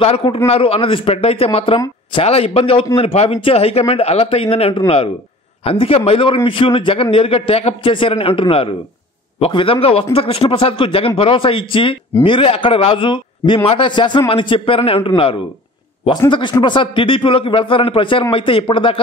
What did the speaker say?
దారుకుంటున్నారు అన్నది స్ప్రెడ్ అయితే మాత్రం చాలా ఇబ్బంది అవుతుందని భావించే high command alert అయిందని అంటున్నారు. అందుకే మైలవరం ఇష్యూను జగన్ నేరుగా టేకప్ చేశారని అంటున్నారు. ఒక విధంగా వసంత కృష్ణప్రసాద్ కు జగన్ భరోసా ఇచ్చి మీరే అక్కడ రాజు, మీ మాట శాసనం అని చెప్పారని అంటున్నారు. వసంత కృష్ణప్రసాద్ టీడీపీలోకి వెళ్తారని ప్రచారం అయితే ఇప్పటిదాకా.